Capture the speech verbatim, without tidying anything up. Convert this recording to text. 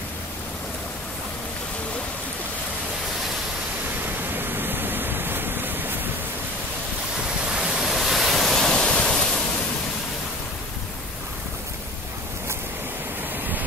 (no speech)